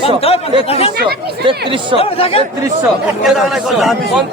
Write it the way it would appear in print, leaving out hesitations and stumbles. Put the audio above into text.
3300, 3300, 3300, 3300।